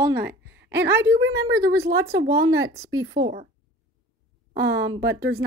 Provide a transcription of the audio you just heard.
Walnut. And I do remember there was lots of walnuts before. But there's